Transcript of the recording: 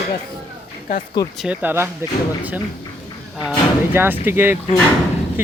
কাজ করছে তারা, দেখতে পাচ্ছেন। আর এই জাহাজটিকে খুব।